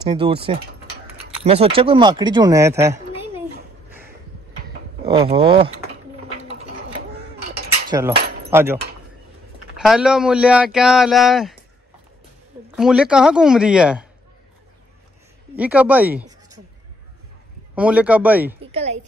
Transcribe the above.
इतनी दूर से मैं सोचा कोई माकड़ी चुनने आया था। नहीं नहीं। ओहो चलो आ जाओ। हेलो अमूल्या, क्या हाल है? अमूल्य कहाँ घूम रही है? ये कब आई अमूल्य, कब आई? कल आई।